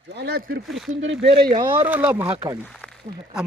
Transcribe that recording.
ಜ್ವಾಲಾ ತ್ರಿಪುರ ಸುಂದರಿ ಬೇರೆ ಯಾರೂ ಅಲ್ಲ, ಮಹಾಕಾಳಿ. ಆ.